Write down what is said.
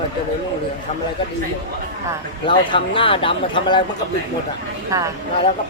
เจริญรุ่งเรืองทำอะไรก็ดีหมด ค่ะ เราทำหน้าดำมาทำอะไรมันก็ปิดหมดอ่ะ ค่ะ มาแล้วก็